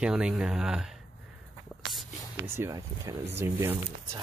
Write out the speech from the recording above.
Counting, let me see if I can kind of zoom down on the top.